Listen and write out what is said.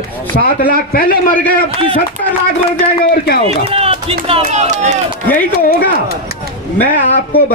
7 लाख पहले मर गए, अब 70 लाख मर जाएंगे और क्या होगा? यही तो होगा। मैं आपको।